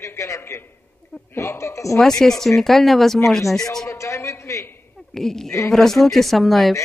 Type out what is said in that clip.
У вас есть уникальная возможность в разлуке со мной.